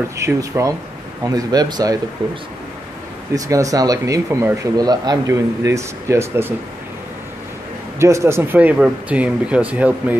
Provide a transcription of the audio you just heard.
To choose from on his website, of course. This is gonna sound like an infomercial, but I'm doing this just as a favor to him because he helped me.